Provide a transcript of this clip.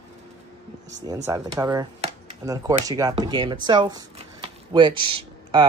That's the inside of the cover. And then, of course, you got the game itself, which